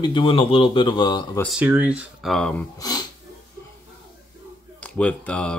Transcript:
Be doing a little bit of a series with